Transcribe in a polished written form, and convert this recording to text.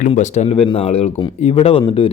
bus സ്റ്റാൻഡിൽ വരുന്ന ആളുകൾക്കും ഇവിടെ വന്നിട്ട് ഒരു